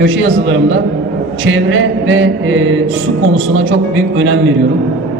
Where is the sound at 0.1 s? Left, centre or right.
Right.